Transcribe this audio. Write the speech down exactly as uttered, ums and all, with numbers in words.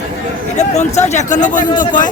এটা পঞ্চাশ একান্ন পর্যন্ত কয়।